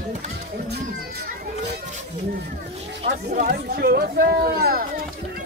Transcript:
أسرع امشي وسع.